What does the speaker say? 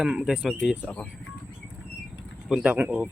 Guys, magbihis ako. Punta akong.